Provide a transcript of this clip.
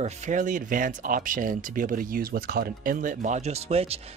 A fairly advanced option to be able to use what's called an inlet module switch.